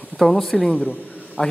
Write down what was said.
Então no cilindro a